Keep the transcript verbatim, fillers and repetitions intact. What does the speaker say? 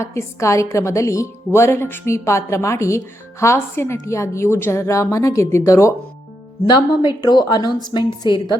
Talkies ಕಾರ್ಯಕ್ರಮದಲ್ಲಿ ವರಲಕ್ಷ್ಮಿ ಪಾತ್ರ ಮಾಡಿ ಹಾಸ್ಯ ನಟಿಯಾಗಿಯೂ ಜನರ ಮನಗೆದ್ದಿದ್ದರು. ನಮ್ಮ ಮೆಟ್ರೋ ಅನೌನ್ಸ್ಮೆಂಟ್ ಸೇರಿದಂತೆ.